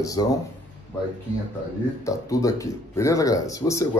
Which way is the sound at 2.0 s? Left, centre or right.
Centre.